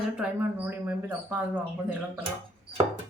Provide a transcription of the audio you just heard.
Try ಮಾಡಿ ನೋಡಿ, may be ದಪ್ಪ ಆದರೂ ಆಗ್ಬೋದು, ಹೇಳೋಕೆ ಬರಲ್ಲ.